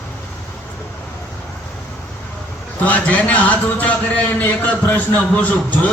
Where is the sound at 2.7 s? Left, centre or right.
Left.